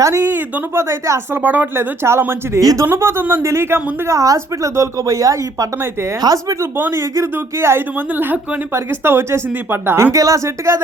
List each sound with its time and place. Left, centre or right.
0.0 s speech: right
0.3 s speech: right
1.4 s speech: right
2.6 s a woman's voice: right
2.8 s a woman's voice: right
6.7 s speech: right
10.1 s speech: right